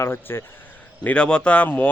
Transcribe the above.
হচ্ছে নীরবতা।